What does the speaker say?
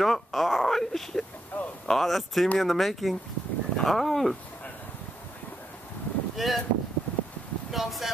Jump. Oh, shit. Oh, that's Timmy in the making. Oh. Yeah. You know what I'm saying?